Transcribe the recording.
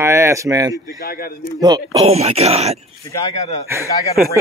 My ass, man. The guy got a new. Look, oh my God. The guy got a.